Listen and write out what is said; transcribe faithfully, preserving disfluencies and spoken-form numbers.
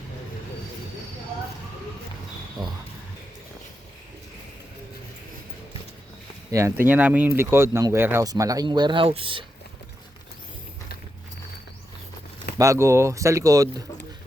Oh. Yan, tingnan namin yung likod ng warehouse. Malaking warehouse. Bago sa likod,